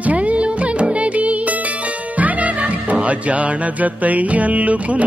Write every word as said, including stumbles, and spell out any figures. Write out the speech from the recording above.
జల్లుమన్నది. ఆ జాణ జతై అల్లుకున్న.